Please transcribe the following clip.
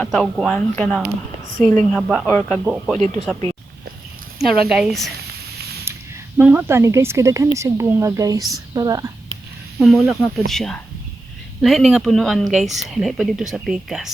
Tauguan kanang siling haba or kaguko dito sa Nara guys. Manguha ta ni guys kay daghan na siya bunga guys para mamulak na pud siya. Lahi ni nga punuan guys, lahi pa dito sa pikas.